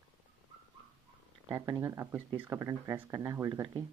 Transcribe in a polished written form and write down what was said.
Type करने के बाद आपको स्पेस का बटन प्रेस करना है होल्ड करके।